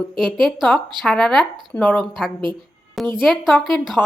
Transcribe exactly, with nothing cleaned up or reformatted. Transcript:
এতে ত্বক সারা রাত নরম থাকবে। নিজের ত্বকের ধ।